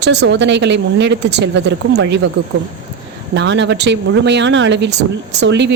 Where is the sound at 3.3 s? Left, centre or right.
Right.